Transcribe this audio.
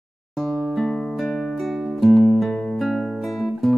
(no speech)